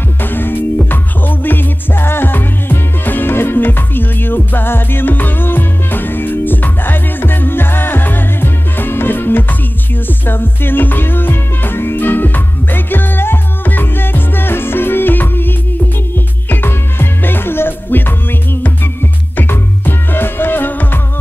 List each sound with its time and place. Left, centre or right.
0.2 s music: left
19.3 s music: left